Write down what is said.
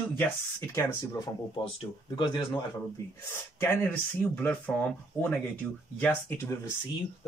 Yes, it can receive blood from O positive because there is no alphabet B. Can it receive blood from O negative? Yes, it will receive.